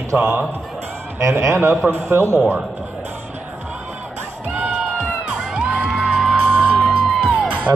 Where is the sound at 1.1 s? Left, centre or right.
Right.